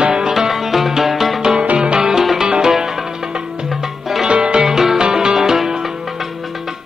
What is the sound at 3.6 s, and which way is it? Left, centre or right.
Music, centre.